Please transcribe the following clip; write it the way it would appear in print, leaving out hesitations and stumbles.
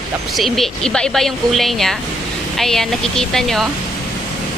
Tapos iba-iba yung kulay niya. Ayan, nakikita nyo.